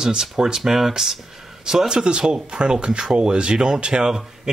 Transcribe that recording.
And it supports Macs. So that's what this whole parental control is. You don't have